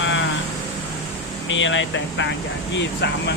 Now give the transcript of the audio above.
มีอะไรแตกต่างจาก 23 วัน